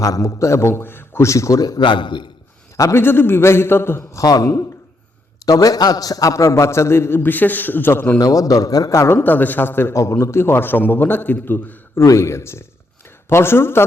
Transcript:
ভারমুক্ত এবং খুশি করে রাখবে। আপনি যদি বিবাহিত হন তবে আজ আপনার বাচ্চাদের বিশেষ যত্ন নেওয়া দরকার, কারণ তাদের স্বাস্থ্যের অবনতি হওয়ার সম্ভাবনা কিন্তু রয়ে গেছে। ফলস্বরূপ।